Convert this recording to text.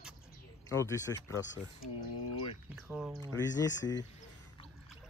No, ty seš prase. Fuj. Lízni si.